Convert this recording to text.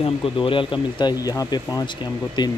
हमको 2 रियाल का मिलता है, यहाँ पे 5 के हमको 3।